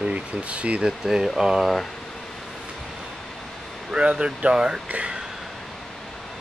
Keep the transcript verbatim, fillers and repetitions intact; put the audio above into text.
You can see that they are rather dark.